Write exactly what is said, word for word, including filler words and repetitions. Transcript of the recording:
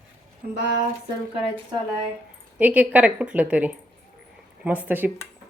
बा, सर्व करायचं चालू आहे. एक एक करा कुठलं तरी मस्त अशी.